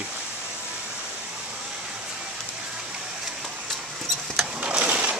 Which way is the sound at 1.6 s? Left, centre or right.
Centre.